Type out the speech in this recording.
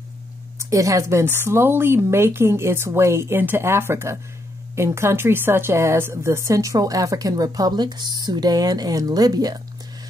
It has been slowly making its way into Africa in countries such as the Central African Republic, Sudan, and Libya.